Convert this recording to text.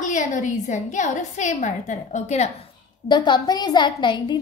ಅನ್ನೋ ರೀಸನ್ಗೆ ಅವರು ಫ್ರೇಮ್ ಮಾಡ್ತಾರೆ, ಓಕೆನಾ? The Companies Act 19.